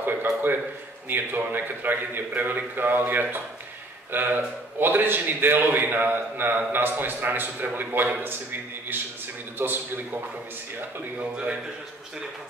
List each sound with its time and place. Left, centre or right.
0.0 s a man's voice: right
11.1 s a man's voice: right